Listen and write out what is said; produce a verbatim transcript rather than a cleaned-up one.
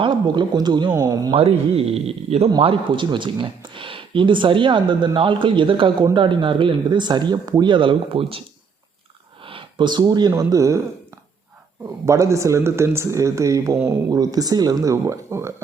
காலப்போக்கில் கொஞ்சம் கொஞ்சம் மருகி ஏதோ மாறி போச்சுன்னு வச்சுக்கங்களேன். இன்று சரியாக அந்தந்த நாட்கள் எதற்காக கொண்டாடினார்கள் என்பது சரியாக புரியாத அளவுக்கு போயிடுச்சு. இப்போ சூரியன் வந்து வட திசையிலேருந்து தென் இப்போ ஒரு திசையிலேருந்து.